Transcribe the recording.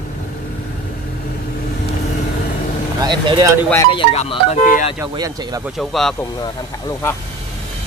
Em sẽ đi qua cái dàn gầm ở bên kia cho quý anh chị và cô chú cùng tham khảo luôn ha.